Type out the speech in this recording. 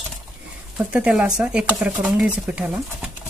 फक्त त्याला असं एकत्र करून घ्यायचं पिठाला.